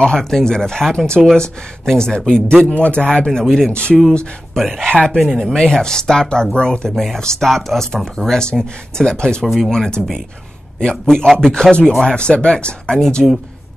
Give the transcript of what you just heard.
All have things that have happened to us, things that we didn't want to happen, that we didn't choose, but it happened, and it may have stopped our growth. It may have stopped us from progressing to that place where we wanted to be. Yeah, because we all have setbacks, I need you.